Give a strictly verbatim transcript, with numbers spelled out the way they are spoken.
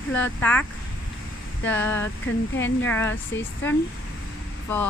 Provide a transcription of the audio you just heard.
Product, the container system for.